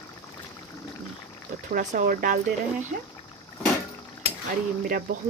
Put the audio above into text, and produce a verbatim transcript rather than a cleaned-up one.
तो थोड़ा सा और डाल दे रहे हैं। और ये मेरा बहुत।